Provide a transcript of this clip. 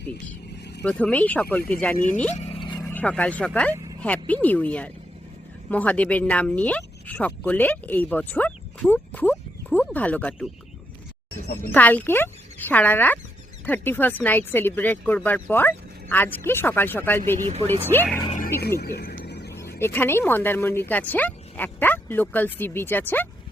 প্রথমেই সকলকে জানিয়ে নিই সকাল সকাল happy new year. মহাদেবের নাম নিয়ে সকলের এই বছর খুব খুব খুব ভালো কাটুক। কালকে সারা রাত 31st night celebrate করবার পর আজকে সকাল সকাল বেরিয়ে পড়েছি পিকনিকে। এখানেই মন্দারমণির কাছে একটা local sea beach আছে।